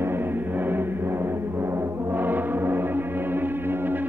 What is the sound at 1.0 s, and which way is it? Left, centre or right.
Music, right.